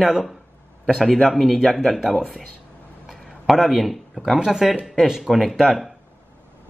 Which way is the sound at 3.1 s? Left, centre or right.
Centre.